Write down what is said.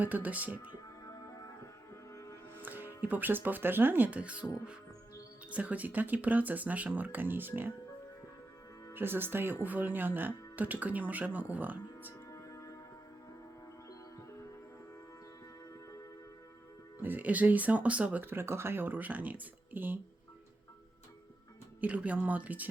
To do siebie. I poprzez powtarzanie tych słów zachodzi taki proces w naszym organizmie, że zostaje uwolnione to, czego nie możemy uwolnić. Jeżeli są osoby, które kochają różaniec i lubią modlić się